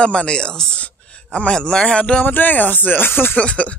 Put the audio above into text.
My nails. I might have to learn how to do them a dang self.